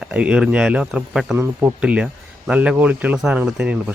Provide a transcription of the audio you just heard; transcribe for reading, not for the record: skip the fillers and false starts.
എറിഞ്ഞാലും അത്ര പെട്ടെന്നൊന്നും പൊട്ടില്ല. നല്ല ക്വാളിറ്റിയുള്ള സാധനങ്ങൾ തന്നെയാണ്.